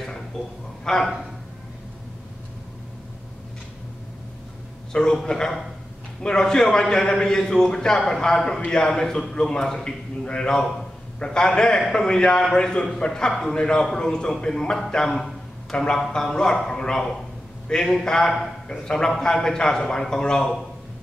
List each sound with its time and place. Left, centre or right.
0.8 s a man's voice: centre
4.9 s a man's voice: centre
10.6 s a man's voice: centre
11.1 s a man's voice: centre
14.9 s a sound: centre
16.1 s a man's voice: centre